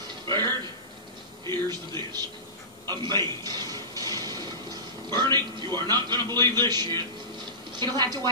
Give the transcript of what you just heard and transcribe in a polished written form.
Baird, here's the disc. Amazing. Bernie, you are not going to believe this shit. It'll have to wait.